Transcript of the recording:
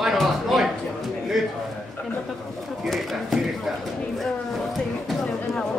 Paino alas, noin. Nyt. Kiristä, kiristä.